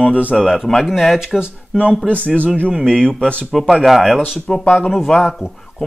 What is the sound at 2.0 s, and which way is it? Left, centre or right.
A man's voice, left.